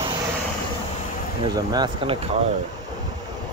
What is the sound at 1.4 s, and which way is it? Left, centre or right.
Speech, centre.